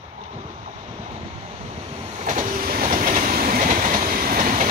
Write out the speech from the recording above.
(no speech)